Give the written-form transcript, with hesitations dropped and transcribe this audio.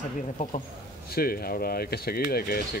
Servir de poco. Sí, ahora hay que seguir, hay que seguir.